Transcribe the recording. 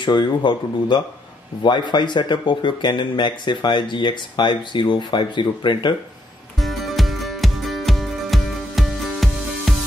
Show you how to do the Wi-Fi setup of your Canon Maxify GX5050 printer.